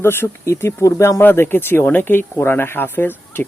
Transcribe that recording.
দর্শক, ইতিপূর্বে আমরা দেখেছি অনেকেই কোরআনে হাফেজ ঠিক।